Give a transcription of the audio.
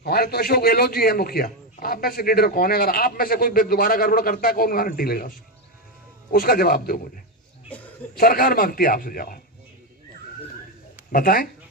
हमारे तो अशोक गहलोत जी है मुखिया, आप में से लीडर कौन है? अगर आप में से कोई दोबारा गड़बड़ करता है, कौन गारंटी लेगा उसकी? उसका जवाब दो मुझे। सरकार मांगती है आपसे जवाब, बताएं।